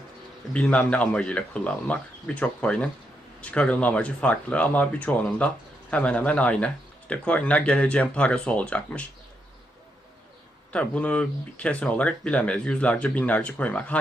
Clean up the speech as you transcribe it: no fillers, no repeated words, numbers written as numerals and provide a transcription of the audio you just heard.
Bilmem ne amacıyla kullanılmak. Birçok coin'in çıkarılma amacı farklı ama birçoğunun da hemen hemen aynı. İşte coin'ler geleceğin parası olacakmış. Tabi bunu kesin olarak bilemeyiz. Yüzlerce binlerce coin var.